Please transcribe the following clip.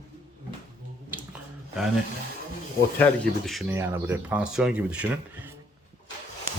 Yani otel gibi düşünün yani buraya. Pansiyon gibi düşünün.